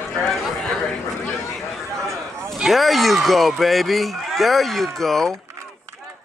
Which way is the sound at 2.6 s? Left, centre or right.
Centre.